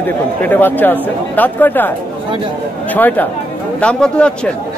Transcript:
দেখুন পেটে বাচ্চা আছে। দাঁত কয়টা? ছয়টা। দাম কত যাচ্ছেন?